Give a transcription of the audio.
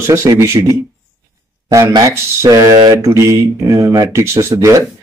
ABCD and max 2D matrices there.